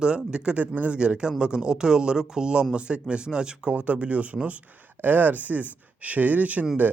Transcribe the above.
Dikkat etmeniz gereken, bakın otoyolları kullanma sekmesini açıp kapatabiliyorsunuz. Eğer siz şehir içinde